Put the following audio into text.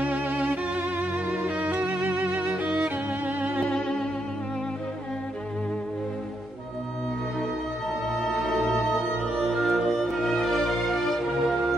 (no speech)